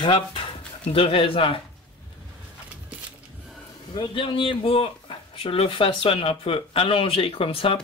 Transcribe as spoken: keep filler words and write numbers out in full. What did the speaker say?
Râpe de raisin. Le dernier bout, je le façonne un peu allongé comme ça.